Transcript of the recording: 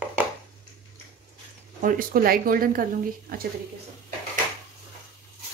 और इसको light golden कर लूँगी अच्छे तरीके से।